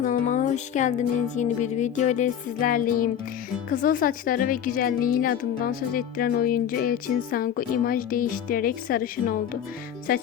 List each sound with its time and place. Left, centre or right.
0.0 s music: left
3.7 s a woman's voice: left